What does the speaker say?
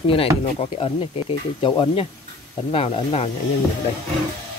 Như này thì nó có cái ấn này, cái dấu ấn nhá. Ấn vào là ấn vào nhá anh em nhìn đây.